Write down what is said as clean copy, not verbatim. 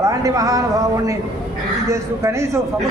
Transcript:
అలాంటి మహానుభావుణ్ణి ఇది చేస్తూ కనీసం.